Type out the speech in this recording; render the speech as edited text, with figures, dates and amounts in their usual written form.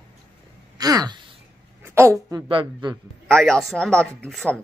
Oh, all right, y'all, so I'm about to do something.